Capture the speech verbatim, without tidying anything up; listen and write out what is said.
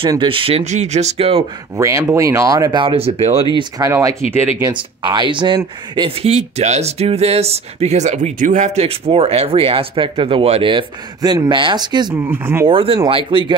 Does Shinji just go rambling on about his abilities, kind of like he did against Aizen? If he does do this, because we do have to explore every aspect of the what if, then Mask is more than likely going